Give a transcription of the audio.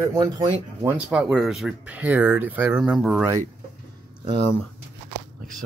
At one point, one spot where it was repaired, if I remember right, like so.